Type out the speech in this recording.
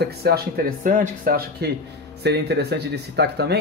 Que você acha interessante, que você acha que seria interessante de citar aqui também?